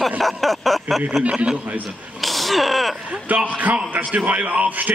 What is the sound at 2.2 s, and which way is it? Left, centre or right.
Sneeze, centre.